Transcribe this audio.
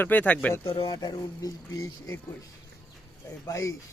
পেয়ে থাকবেন। 17, 18, 19, 20, 21, 22।